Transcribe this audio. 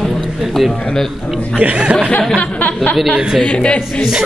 Dude, and then the videotaping us.